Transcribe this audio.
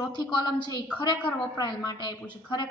ચોથી કોલમ છે એ ખરેખર વપરાયેલ માટે આપ્યું છે. ખરેખર.